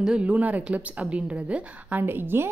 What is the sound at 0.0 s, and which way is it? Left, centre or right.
A woman's voice, centre.